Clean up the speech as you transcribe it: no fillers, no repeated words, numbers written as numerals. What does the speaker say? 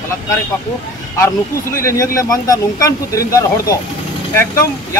ᱵᱚᱞᱟᱛᱠᱟᱨᱮᱫ ᱠᱚᱣᱟ ᱠᱚ᱾ ᱟᱨ ᱱᱩᱠᱩ ᱥᱩᱞᱩᱡ ᱞᱮ ᱱᱤᱭᱟᱹ ᱜᱮᱞᱮ ᱢᱟᱝ ᱫᱟ, ᱱᱚᱝᱠᱟᱱ ᱠᱚ ᱫᱟᱨᱤᱱᱫᱟᱨ ᱦᱚᱲ ᱫᱚ ᱮᱠᱫᱚᱢ।